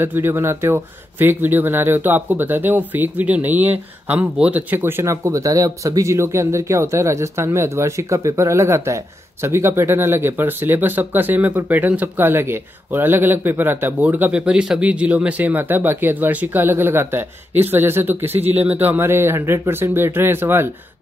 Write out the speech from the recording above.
Video बनाते हो, fake video बना रहे हो। तो आपको बता दें वो फेक वीडियो नहीं है, हम बहुत अच्छे क्वेश्चन आपको बता रहे हैं। अब सभी जिलों के अंदर क्या होता है, राजस्थान में अर्धवार्षिक का पेपर अलग आता है, सभी का पैटर्न अलग है, पर सिलेबस सबका सेम है, पर पैटर्न सबका अलग है और अलग अलग पेपर आता है। बोर्ड का पेपर ही सभी जिलों में सेम आता है, बाकी अर्धवार्षिक का अलग अलग आता है। इस वजह से तो किसी जिले में तो हमारे 100% बैठ रहे हैं सवाल,